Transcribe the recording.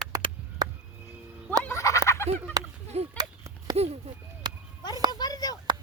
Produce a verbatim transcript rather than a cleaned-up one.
বাড়ি যাও, বাড়ি যাও।